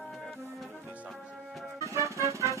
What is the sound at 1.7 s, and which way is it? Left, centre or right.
Music, right.